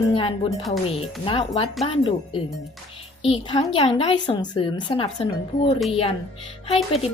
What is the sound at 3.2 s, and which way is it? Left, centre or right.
A woman's voice, left.